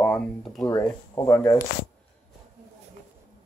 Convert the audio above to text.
On the Blu-ray. Hold on, guys.